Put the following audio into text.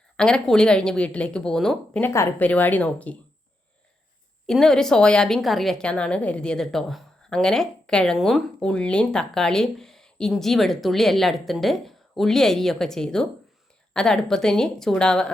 അങ്ങനെ കുളി കഴിഞ്ഞ് വീട്ടിലേക്ക് പോന്നു. പിന്നെ കറിപ്പരിപാടി നോക്കി. ഇന്ന് ഒരു സോയാബീൻ കറി വെക്കാമെന്നാണ് കരുതിയത് കേട്ടോ. അങ്ങനെ കിഴങ്ങും ഉള്ളിയും തക്കാളിയും ഇഞ്ചി വെളുത്തുള്ളി എല്ലാം എടുത്തിട്ടുണ്ട്. ഉള്ളി അരിയൊക്കെ ചെയ്തു. അത് അടുപ്പത്ത് ഇനി.